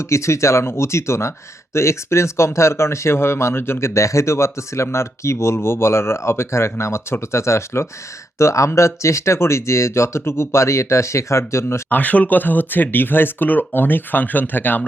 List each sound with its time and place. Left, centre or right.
0.0 s speech: left
11.9 s speech: left